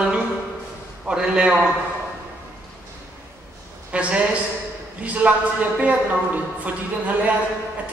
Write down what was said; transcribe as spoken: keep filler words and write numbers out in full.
Nu, og den laver passage lige så lang tid jeg beder den om det, fordi den har lært, at.